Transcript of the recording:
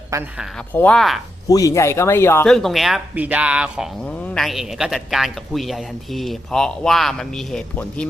ปัญหา เพราะว่าครูหญิงใหญ่ก็ไม่ยอม ซึ่งตรงเนี้ยบิดาของนางเอกเนี่ยก็จัดการกับครูหญิงใหญ่ทันที เพราะว่ามันมีเหตุผลที่